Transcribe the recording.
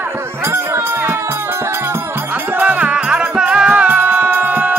అందుకోమా.